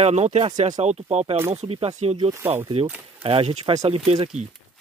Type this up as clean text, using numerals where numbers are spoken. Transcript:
Ela não ter acesso a outro pau, para ela não subir para cima de outro pau, entendeu? Aí a gente faz essa limpeza aqui.